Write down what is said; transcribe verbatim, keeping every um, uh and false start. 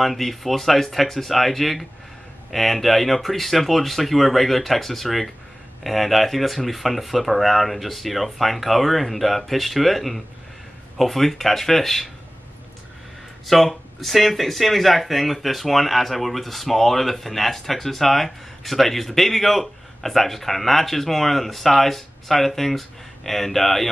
On the full-size Texas Eye jig, and uh, you know, pretty simple, just like you would a regular Texas rig. And uh, I think that's gonna be fun to flip around and just, you know, find cover and uh, pitch to it and hopefully catch fish. So same thing, same exact thing with this one as I would with the smaller, the finesse Texas Eye, except I'd use the baby goat, as that just kind of matches more than the size side of things. And uh, you know,